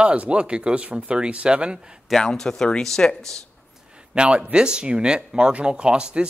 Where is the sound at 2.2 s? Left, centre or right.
Centre.